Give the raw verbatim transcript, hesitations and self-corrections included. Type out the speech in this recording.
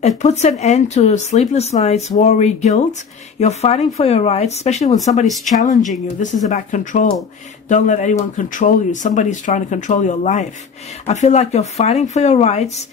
It puts an end to sleepless nights, worry, guilt. You're fighting for your rights, especially when somebody's challenging you. This is about control. Don't let anyone control you. Somebody's trying to control your life. I feel like you're fighting for your rights.